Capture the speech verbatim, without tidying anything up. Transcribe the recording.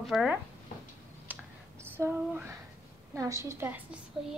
Over. So now she's fast asleep.